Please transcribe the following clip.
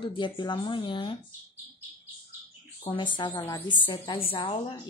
Todo dia pela manhã, começava lá de 7 às aulas.